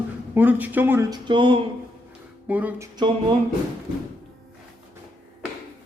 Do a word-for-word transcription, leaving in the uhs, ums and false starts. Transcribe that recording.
Moruk çıkacağım oraya, çıkacağım. Moruk çıkacağım lan.